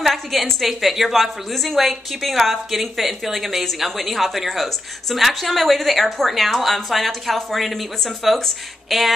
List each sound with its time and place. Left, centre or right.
0.0 s a woman's voice: centre